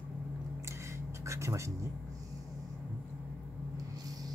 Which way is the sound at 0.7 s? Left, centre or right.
Right.